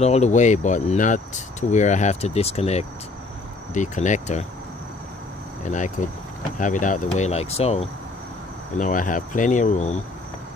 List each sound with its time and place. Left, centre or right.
0.0 s speech: left
5.6 s speech: left